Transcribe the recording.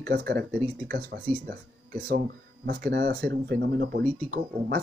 Características fascistas, que son más que nada ser un fenómeno político o más.